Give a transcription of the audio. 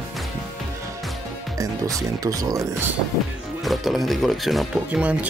En $200. Para toda la gente que colecciona Pokémon.